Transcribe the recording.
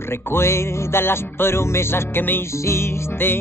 Recuerda las promesas que me hiciste.